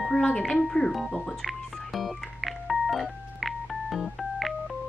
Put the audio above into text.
콜라겐 앰플로 먹어주고 있어요.